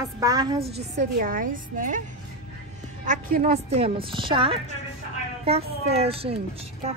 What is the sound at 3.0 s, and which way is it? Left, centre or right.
A woman's voice, right.